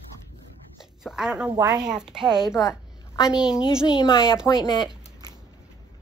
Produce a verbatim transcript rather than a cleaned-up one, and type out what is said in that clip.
So I don't know why I have to pay, but I mean, usually my appointment